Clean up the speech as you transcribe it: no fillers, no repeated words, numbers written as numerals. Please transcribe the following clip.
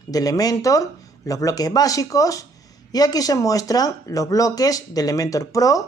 de Elementor, los bloques básicos, y aquí se muestran los bloques de Elementor Pro.